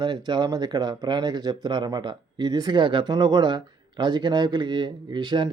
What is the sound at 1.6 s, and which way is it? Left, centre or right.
Speech, right.